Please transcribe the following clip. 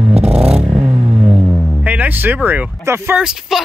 Hey, nice Subaru. The first